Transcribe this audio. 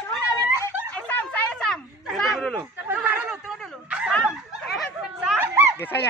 Sam, saya Sam. Tunggu dulu. Tunggu dulu, tunggu dulu. Sam. Sam. Biasanya.